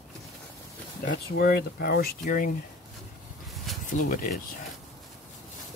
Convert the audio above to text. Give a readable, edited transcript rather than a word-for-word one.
That's where the power steering fluid is.